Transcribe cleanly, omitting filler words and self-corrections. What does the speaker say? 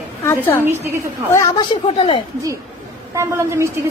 আচ্ছা। তুমি মিষ্টি কিছু খাও। ওই আবাসিক হোটেলে? জি। তাই আমি বললাম যে মিষ্টি কিছু।